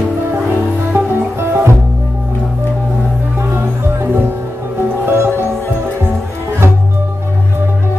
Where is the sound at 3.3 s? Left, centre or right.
Right.